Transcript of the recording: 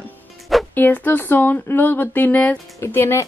Y estos son los botines y tiene